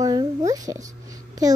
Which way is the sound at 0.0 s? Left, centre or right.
Centre.